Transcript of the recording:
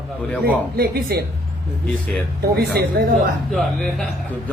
ตัวเดียวพร้อม เลขพิเศษ พิเศษ ตัวพิเศษเลยเนาะ ยอดเลย สุด